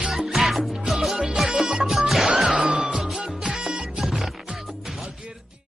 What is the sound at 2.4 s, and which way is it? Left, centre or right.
Music, right.